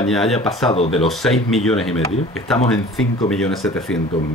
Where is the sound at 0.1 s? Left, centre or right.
Centre.